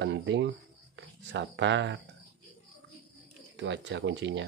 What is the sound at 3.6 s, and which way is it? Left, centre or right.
Speech, right.